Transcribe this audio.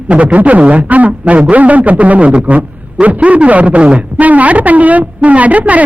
நம்ம 21 இல்ல? ஆமா. நாங்க கோல்டன் கம்பெனில இருந்து வந்திருக்கோம். ஒரு ஸ்டீல் பீரோ ஆர்டர் பண்ணுங்க. நாங்க ஆர்டர் பண்ணலையே. நீங்க அட்ரஸ் மாற.